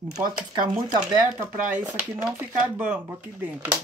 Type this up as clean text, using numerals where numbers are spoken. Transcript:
Não pode ficar muito aberta pra isso aqui não ficar bambo aqui dentro.